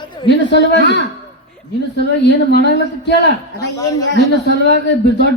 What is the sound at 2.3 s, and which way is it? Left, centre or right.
A man's voice, left.